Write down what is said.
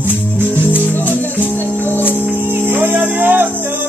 Gloria al Señor. Gloria a Dios.